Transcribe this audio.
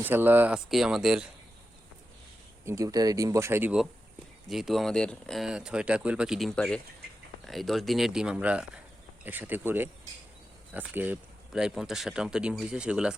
ইনশাল্লাহ আজকে আমাদের ইনকিউবেটরে ডিম বসাই দিব। যেহেতু আমাদের 6টা কোয়েল পাখি ডিম পারে, এই 10 দিনের ডিম আমরা একসাথে করে আজকে প্রায় 50-60টার মতো ডিম হয়েছে, সেগুলো।